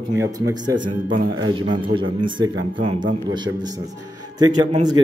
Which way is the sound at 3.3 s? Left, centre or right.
Centre.